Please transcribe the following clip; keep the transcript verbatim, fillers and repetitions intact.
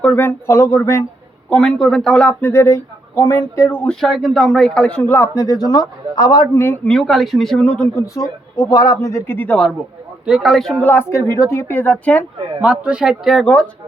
করবেন, ফলো করবেন, কমেন্ট করবেন, তাহলে আপনাদের এই কমেন্টের উৎসাহে কিন্তু আমরা এই কালেকশনগুলো আপনাদের জন্য আবার নিউ কালেকশন হিসেবে নতুন কিছু উপহার আপনাদেরকে দিতে পারবো। তো এই কালেকশনগুলো আজকের ভিডিও থেকে পেয়ে যাচ্ছেন মাত্র ষাট টাকা গজ।